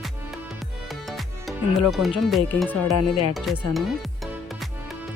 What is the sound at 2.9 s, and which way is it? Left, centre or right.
Speech, left.